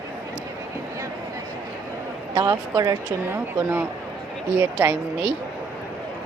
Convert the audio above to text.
তাওয়াফ করার জন্য কোনো টাইম নেই।